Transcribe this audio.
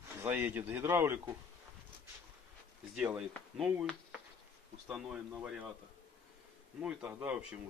Заедет в гидравлику, сделает новую, установим на вариатор. Ну и тогда, в общем,